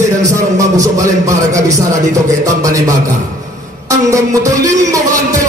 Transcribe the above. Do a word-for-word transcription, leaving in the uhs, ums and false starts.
Dan sarong mabuso balempara kabisara di toke tambane baka. Anggam muto limbong lantai.